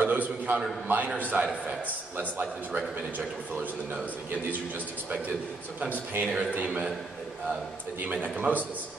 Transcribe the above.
Are those who encountered minor side effects less likely to recommend injectable fillers in the nose? And again, these are just expected, sometimes pain, erythema, edema, and ecchymosis.